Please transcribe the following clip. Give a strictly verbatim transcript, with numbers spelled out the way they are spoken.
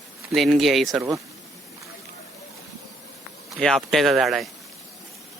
देणगी आहे ही सर्व. हे आपट्याचं झाड आहे.